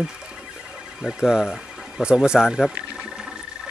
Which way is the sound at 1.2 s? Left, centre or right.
Centre.